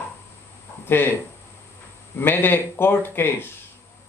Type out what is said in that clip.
They made a court case.